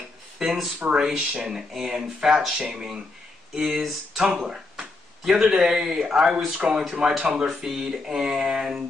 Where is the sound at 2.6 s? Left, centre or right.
Centre.